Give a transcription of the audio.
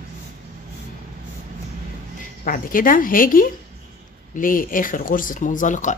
بعد كده هاجي لآخر غرزة منزلقة.